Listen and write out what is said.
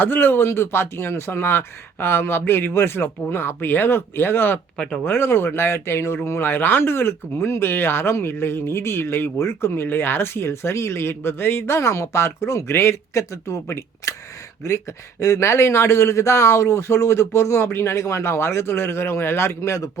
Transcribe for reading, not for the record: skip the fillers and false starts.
அதில் வந்து பார்த்தீங்கன்னு சொன்னால் அப்படியே ரிவர்ஸில் போகணும். அப்போ ஏகப்பட்ட வருடங்கள், ஒரு 2500 3000 ஆண்டுகளுக்கு முன்பே அறம் இல்லை, நீதி இல்லை, ஒழுக்கம் இல்லை, அரசியல் சரியில்லை என்பதை தான் நாம் பார்க்கிறோம் கிரேக்க தத்துவப்படி. கிரேக்க இது மேலை நாடுகளுக்கு தான் அவர் சொல்லுவது பொருந்தும் அப்படின்னு நினைக்க வேண்டாம். உலகத்தில் இருக்கிறவங்க எல்லாருக்குமே அது.